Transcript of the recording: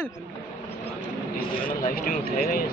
देखना live stream उठाएगा ये।